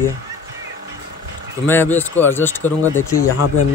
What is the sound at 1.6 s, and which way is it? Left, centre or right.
Speech, centre.